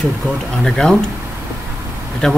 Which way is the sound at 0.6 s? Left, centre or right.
Centre.